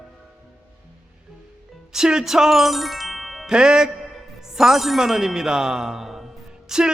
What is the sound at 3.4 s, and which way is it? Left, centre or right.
Speech, centre.